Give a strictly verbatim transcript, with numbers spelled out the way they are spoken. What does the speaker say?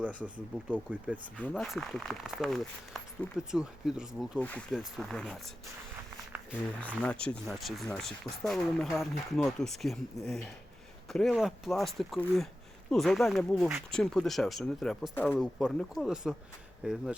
Колеса з розболтовкою п'ять сто дванадцять, тобто поставили ступицю під розболтовку п'ять сто дванадцять. Е, значить, значить, значить, поставили ми гарні кнотовські е, крила пластикові. Ну, завдання було чим подешевше, не треба. Поставили упорне колесо, е, значить,